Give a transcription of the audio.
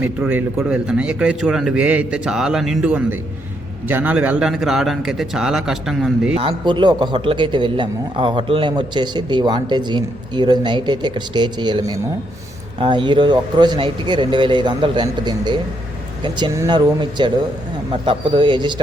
Metro రైలు కూడా వెళ్తున్నాయి. ఇక్కడే చూడండి, వే అయితే చాలా నిండుగా ఉంది. జనాలు వెళ్ళడానికి రావడానికి అయితే చాలా కష్టంగా ఉంది. నాగ్పూర్లో ఒక హోటల్కి అయితే వెళ్ళాము. ఆ హోటల్ నేమ్ వచ్చేసి the Vantage in. ఈరోజు నైట్ అయితే ఇక్కడ స్టే చేయాలి మేము. ఈరోజు ఒక్కరోజు నైట్కి 2500 రెంట్ దింది. కానీ చిన్న రూమ్ ఇచ్చాడు, మరి తప్పదు, అడ్జస్ట్.